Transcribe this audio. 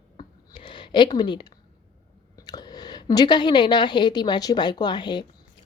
एक मिनिट. जी काही नैना आहे ती माझी बायको आहे.